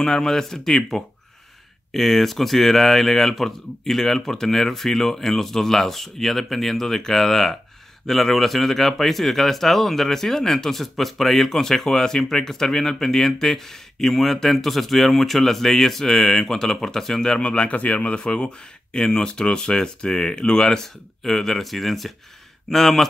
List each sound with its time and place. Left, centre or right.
0.0 s speech: centre
17.4 s speech: left; by 23.0 s centre